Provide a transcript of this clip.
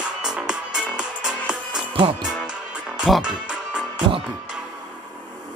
Pump it, pump it, pump it.